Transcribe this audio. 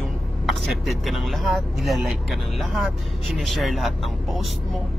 Accepted ka ng lahat, nilalike ka ng lahat, sinishare lahat ng post mo.